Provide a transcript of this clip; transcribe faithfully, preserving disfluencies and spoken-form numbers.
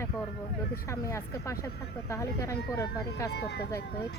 করবো? যদি স্বামী আজকে পাশে থাকতো তাহলে কি আর আমি পরের বাড়ি কাজ করতে যাইতে হইতো?